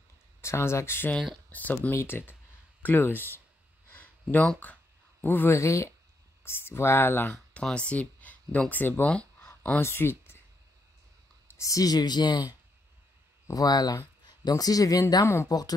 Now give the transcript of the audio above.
Transaction submitted. Close. Donc, vous verrez, voilà, principe. Donc, c'est bon. Ensuite, si je viens, voilà. Donc, si je viens dans mon portefeuille,